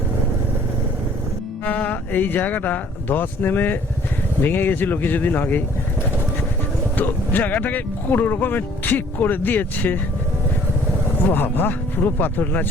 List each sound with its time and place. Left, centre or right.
1.6 s speech: left
6.9 s speech: left
11.3 s speech: left